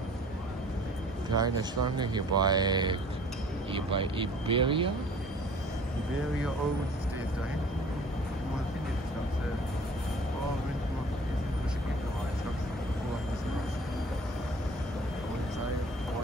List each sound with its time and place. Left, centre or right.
1.3 s speech: centre